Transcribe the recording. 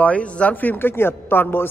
Gói dán phim cách nhiệt toàn bộ.